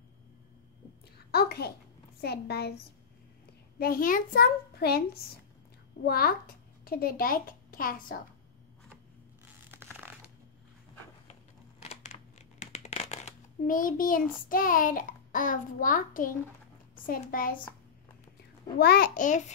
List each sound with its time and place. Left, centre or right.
1.1 s a sound: left
2.2 s a child's voice: left
3.8 s a child's voice: left
6.0 s a woman's voice: left
9.7 s a sound: centre
11.8 s crumpling: left
17.0 s a child's voice: left
18.8 s a child's voice: left